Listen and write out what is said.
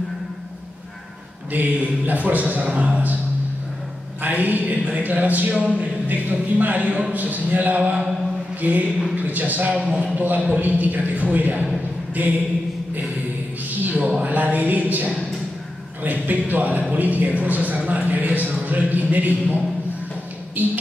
De las Fuerzas Armadas. Ahí en la declaración, en el texto primario, se señalaba que rechazábamos toda política que fuera de giro a la derecha respecto a la política de Fuerzas Armadas que había desarrollado el kirchnerismo y